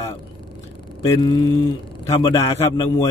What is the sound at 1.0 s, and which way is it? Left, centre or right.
Speech, centre.